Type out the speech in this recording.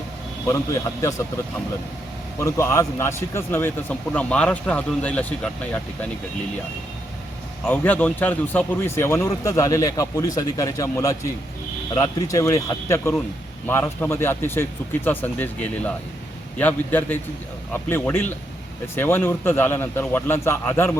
परंतु हे हत्यासत्र थांबलं नाही. परंतु आज नाशिकच नव्हे तर संपूर्ण महाराष्ट्र हादरून जाईल अशी घटना या ठिकाणी घडलेली आहे. अवघ्या 2-4 दिवसापूर्वी सेवानिवृत्त झालेल्या एका पोलीस अधिकाऱ्याच्या मुलाची रात्रीच्या वेळी हत्या करून महाराष्ट्रामध्ये अतिशय चुकीचा संदेश गेलेला आहे. या विद्यार्थ्याची आपले वडील सेवानिवृत्त झाल्यानंतर वडिलांचा आधार.